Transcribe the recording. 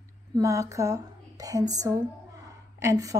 Marker, pencil, and